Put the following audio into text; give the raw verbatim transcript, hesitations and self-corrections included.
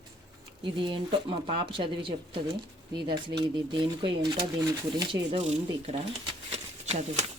ఇది ఏంటో మా పాప చదివి చెప్తుంది. ఇది అసలు ఇది దేనికో ఏంటో, దీని గురించి ఏదో ఉంది ఇక్కడ, చదువు.